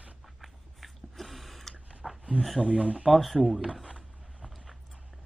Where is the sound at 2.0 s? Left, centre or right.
Centre.